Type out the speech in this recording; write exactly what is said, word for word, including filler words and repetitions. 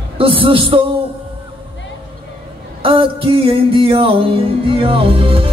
Se estou aqui em Dião, Dião.